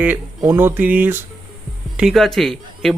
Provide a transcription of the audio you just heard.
29, ঠিক আছে।